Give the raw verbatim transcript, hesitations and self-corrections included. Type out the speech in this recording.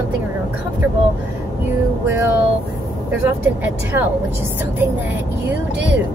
Something or you're uncomfortable, you will, there's often a tell, which is something that you do.